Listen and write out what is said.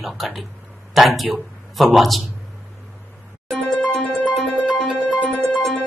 నొక్కండి. Thank you for watching.